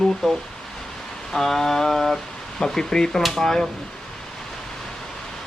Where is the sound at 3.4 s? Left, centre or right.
Centre.